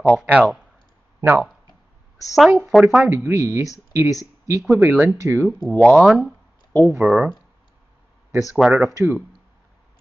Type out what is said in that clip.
Of L. Now, sine 45 degrees, it is equivalent to 1 over the square root of 2.